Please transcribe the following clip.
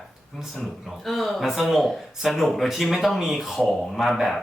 มันสนุกเนาะ เออ มันสงบสนุกโดยที่ไม่ต้องมีของมาแบบ